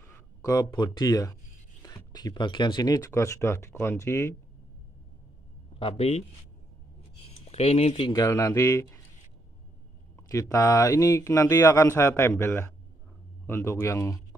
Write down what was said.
ke bodi ya. Di bagian sini juga sudah dikunci rapi. Oke, ini tinggal nanti kita ini nanti akan saya tempel ya untuk yang